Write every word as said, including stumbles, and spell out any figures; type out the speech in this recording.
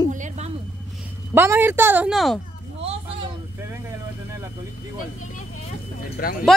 Moler, vamos. Vamos a ir todos, ¿no? No, cuando usted venga ya le voy a tener la colita, digo el, el Brown.